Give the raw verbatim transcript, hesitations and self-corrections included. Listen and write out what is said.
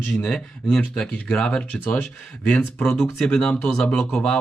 Nie wiem, czy to jakiś grawer czy coś, więc produkcję by nam to zablokowało.